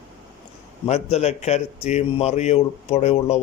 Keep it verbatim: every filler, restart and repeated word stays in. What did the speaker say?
മഗ്ദലക്കാരത്തി മറിയ ഉൾപ്പെടെയുള്ള.